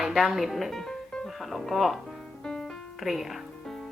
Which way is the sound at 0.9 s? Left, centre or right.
Centre.